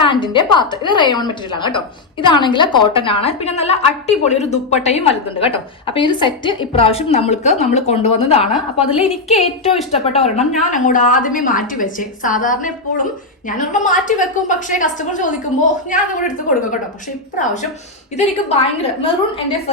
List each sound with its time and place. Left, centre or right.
0.0 s a woman's voice: centre